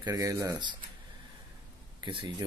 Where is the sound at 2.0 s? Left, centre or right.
Right.